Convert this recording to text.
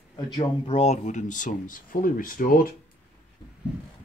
A John Broadwood and Sons, fully restored.